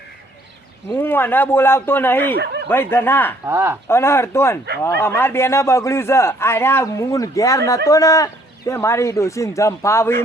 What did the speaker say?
હું આને બોલાવતો નહીં ભાઈ ધના. હા. અને હરતોન. હા. અમાર બેને બગડ્યું છે. આર્યા મૂન ઘેર નતો ને તે મારી ડોશીને જંફાવી.